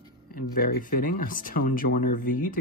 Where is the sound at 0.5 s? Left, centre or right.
Left.